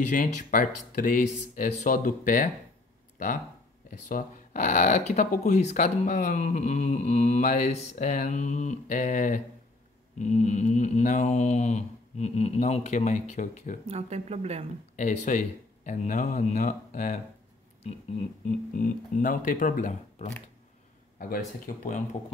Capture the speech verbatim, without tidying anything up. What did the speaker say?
Gente, parte três é só do pé, tá? É só... Ah, aqui tá um pouco riscado, mas é, é não, não o que, mãe, que, que Não tem problema. É isso aí. É não, não, é, não tem problema. Pronto. Agora esse aqui eu ponho um pouco.